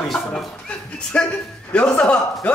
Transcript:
山沢。